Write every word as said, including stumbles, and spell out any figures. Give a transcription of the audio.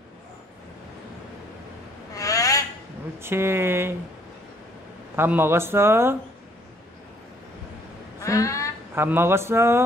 옳지. 밥 먹었어? 밥 먹었어?